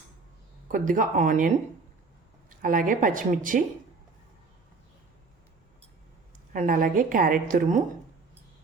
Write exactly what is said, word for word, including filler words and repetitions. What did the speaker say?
కొద్దిగా ఆనియన్, అలాగే పచ్చిమిర్చి అండ్ అలాగే క్యారెట్ తురుము.